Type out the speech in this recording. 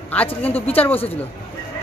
আজকে কিন্তু বিচার বসেছিল।